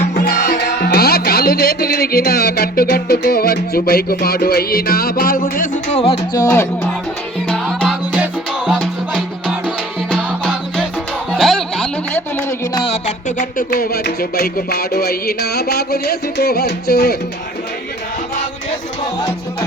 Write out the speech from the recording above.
ఆ కాళ్ళు చేతులు ఇరిగినా కట్టుకట్టుకోవచ్చు, బైకు పాడు అయినా బాగు చేసుకోవచ్చు. చల్ కాళ్ళు చేతులు ఇరిగినా కట్టుకట్టుకోవచ్చు, బైకు పాడు అయినా బాగు చేసుకోవచ్చు.